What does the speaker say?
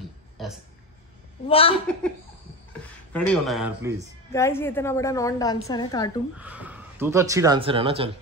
ऐसे। वाह। खड़ी होना यार प्लीज। गाइस ये इतना बड़ा नॉन डांसर है कार्टून। तू तो अच्छी डांसर है ना, चल।